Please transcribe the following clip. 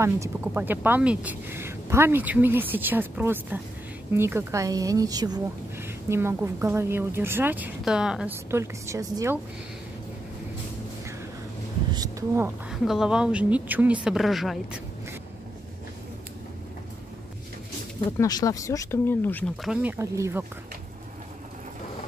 Памяти покупать. А память у меня сейчас просто никакая. Я ничего не могу в голове удержать. Это столько сейчас дел, что голова уже ничего не соображает. Вот нашла все, что мне нужно, кроме оливок.